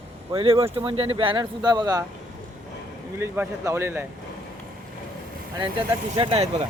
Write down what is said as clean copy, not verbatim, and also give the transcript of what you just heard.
पहिली गोष्ट म्हणजे आणि बॅनरसुद्धा बघा इंग्लिश भाषेत लावलेला आहे आणि यांच्या आता टी शर्ट आहेत बघा.